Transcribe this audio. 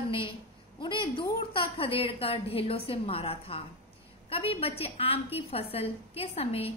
ने उन्हें दूर तक खदेड़ कर ढेलों से मारा था। कभी बच्चे आम की फसल के समय।